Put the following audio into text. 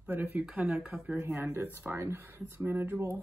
But if you kind of cup your hand, it's fine. It's manageable.